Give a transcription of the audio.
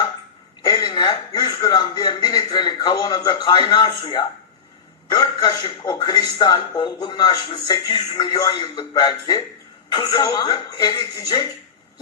Eline 100 gram diye 1 litrelik kavanoza kaynar suya 4 kaşık o kristal olgunlaşmış 800 milyon yıllık belki tuzu olacak, eritecek.